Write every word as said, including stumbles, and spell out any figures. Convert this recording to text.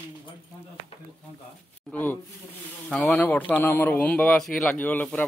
ସାଙ୍ଗମାନେ, ବର୍ତ୍ତମାନ ଆମର ଓମ୍ ବାବା ଆସିକି ଲାଗିଗଲେ ପୁରା।